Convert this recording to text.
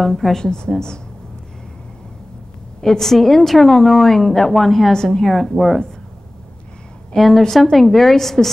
Own preciousness. It's the internal knowing that one has inherent worth. And there's something very specific.